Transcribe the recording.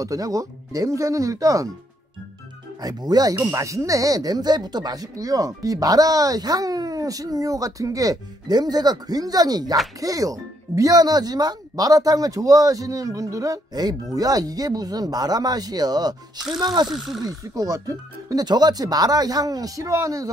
어떠냐고? 냄새는 일단, 아이 뭐야, 이건 맛있네. 냄새부터 맛있고요. 이 마라 향신료 같은 게 냄새가 굉장히 약해요. 미안하지만 마라탕을 좋아하시는 분들은 에이 뭐야 이게 무슨 마라 맛이야, 실망하실 수도 있을 것 같은? 근데 저같이 마라향 싫어하는